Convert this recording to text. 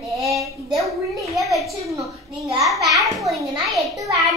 இதை உள்ளேயே வச்சிருக்கணும். நீங்க வேட போறீங்கன்னா எட்டு.